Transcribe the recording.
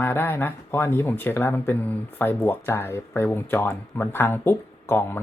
มาได้นะ เพราะอันนี้ผมเช็คแล้วมันเป็นไฟบวกจ่ายไปวงจร มันพังปุ๊บกล่องมัน